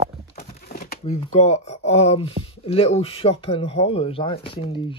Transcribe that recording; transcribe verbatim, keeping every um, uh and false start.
We've got um Little Shop and Horrors. I ain't seen these.